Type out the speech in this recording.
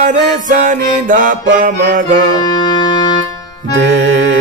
रे सा नि धा प म ग। दे।